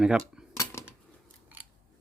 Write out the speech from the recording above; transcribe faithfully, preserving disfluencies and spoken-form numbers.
ไหมครับ